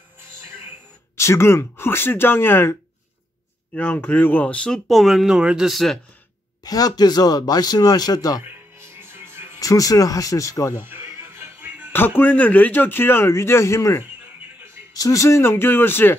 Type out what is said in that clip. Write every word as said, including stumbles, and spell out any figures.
지금 흑시장이랑 그리고 슈퍼맨 월드스 폐하께서 말씀하셨다. 충성하실 거다. 갖고 있는 레이저 키라는 위대한 힘을 순순히 넘길 것이.